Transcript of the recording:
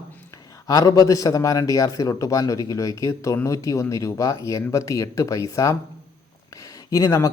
60% DRC ഒട്ടുപാലിന് ഒരു കിലോയ്ക്ക് 91 രൂപ 88 പൈസ. ഇനി നമുക്ക്